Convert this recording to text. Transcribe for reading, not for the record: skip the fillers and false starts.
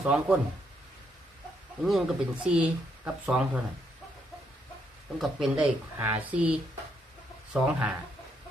สองคน นี่มันก็เป็น 4 กับ 2 เท่านั้น มันก็เป็นได้ 54 25